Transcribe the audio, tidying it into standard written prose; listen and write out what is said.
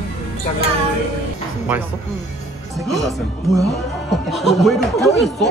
맛있어? 새끼사슴. 뭐야? 왜 이렇게 껴있어?